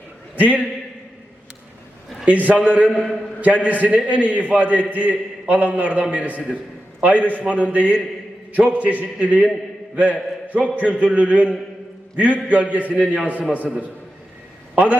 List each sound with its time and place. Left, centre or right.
0.3 s a man's voice: right
2.2 s a man's voice: right